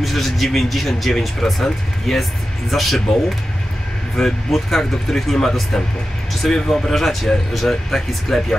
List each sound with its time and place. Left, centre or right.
0.0 s speech: centre
4.2 s speech: centre